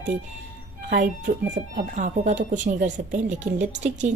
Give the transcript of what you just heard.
Eyebrow मतलब अब आंखों का तो कुछ नहीं कर सकते हैं, लेकिन लिपस्टिक चेंज।